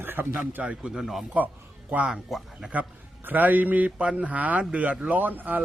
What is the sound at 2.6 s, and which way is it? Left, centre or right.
A man's voice, right.